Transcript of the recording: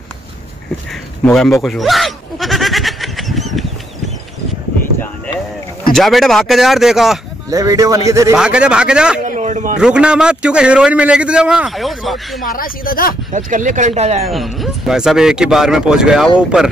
मोगैम्बो खुश हुआ। जा बेटा भाग के जा यार, देखा ले वीडियो बन गई तेरी। भाग के जा, भाग के जा, रुकना मत क्योंकि हीरोइन मिलेगी तुझे वहाँ। मार रहा सीधा जा, टच कर ले, करंट आ जाएगा। भाई साहब एक ही बार में पहुंच गया वो ऊपर।